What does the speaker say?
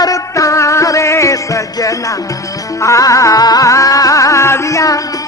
करता रे सजना आविया।